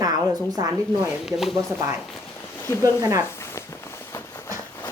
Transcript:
นาวแล้วสงสารเด็กน้อยเดี๋ยวมันจะบ่สบาย คิดเบิ่งขนาด